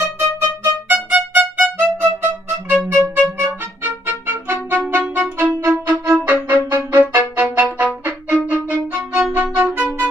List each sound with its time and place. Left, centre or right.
0.8 s music: centre
7.8 s violin: right